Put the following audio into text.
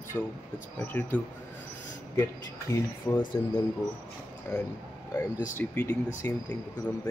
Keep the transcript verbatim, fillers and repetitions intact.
So it's better to get healed first and then go. And I'm just repeating the same thing because I'm